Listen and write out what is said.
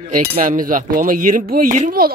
Ekmeğimiz var bu ama 20 bu 20 mi oldu?